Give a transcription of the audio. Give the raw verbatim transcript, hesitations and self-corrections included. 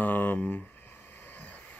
Um.